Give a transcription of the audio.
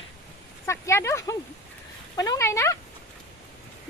Sakya dong. Manungay na?